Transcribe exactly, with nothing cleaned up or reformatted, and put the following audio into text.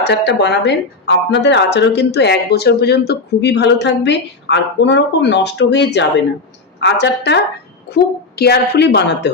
আচারটা বানাবেন, আপনাদের আচারও কিন্তু এক বছর পর্যন্ত খুবই ভালো থাকবে আর কোনো রকম নষ্ট হয়ে যাবে না। আচারটা খুব কেয়ারফুলি বানাতে।